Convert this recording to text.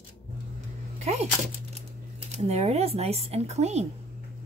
Okay, and there it is, nice and clean.